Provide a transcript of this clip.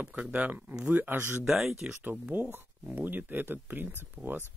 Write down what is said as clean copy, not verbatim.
Когда вы ожидаете, что Бог будет этот принцип у вас.